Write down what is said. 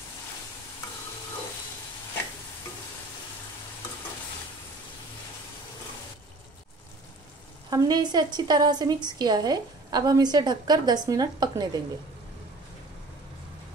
हमने इसे अच्छी तरह से मिक्स किया है। अब हम इसे ढककर 10 मिनट पकने देंगे।